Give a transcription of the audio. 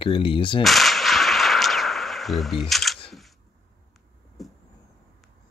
Really use it. You're a beast.